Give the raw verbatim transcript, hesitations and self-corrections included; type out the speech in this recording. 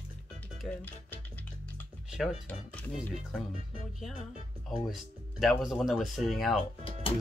It's good. Show it to him. It needs to be cleaned. Well, yeah. Oh, it's, that was the one that was sitting out.